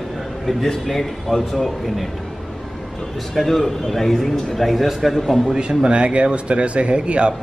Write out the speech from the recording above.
With this plate also in it. तो इसका जो राइजर्स का जो कॉम्पोजिशन बनाया गया है वो इस तरह से है कि आप।